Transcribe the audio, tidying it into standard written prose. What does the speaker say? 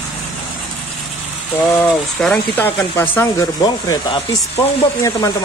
Wow, sekarang kita akan pasang gerbong kereta api SpongeBob-nya teman-teman.